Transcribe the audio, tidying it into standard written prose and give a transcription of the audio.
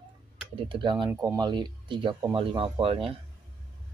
Jadi tegangan 3,5 voltnya.